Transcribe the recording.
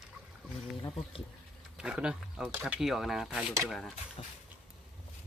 มื้อนี้เราบ่กิน ไอ้คนนะเอาทัพพี่ออกนะถ่ายรูปดีกว่านะ